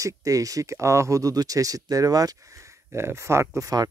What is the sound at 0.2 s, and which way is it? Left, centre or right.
Speech, right.